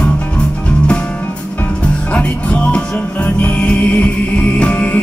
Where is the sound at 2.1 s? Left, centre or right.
Left.